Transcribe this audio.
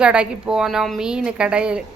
கடைக்கு போனோம். மீன் கடை.